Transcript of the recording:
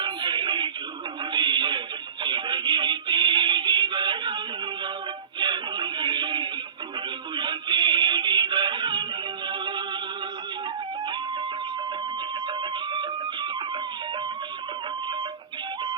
ചൂടിയ ശിവഗിരി തേടി വരുന്നു, ഞങ്ങൾ ഗുരുകുലം തേടി വരുന്നു.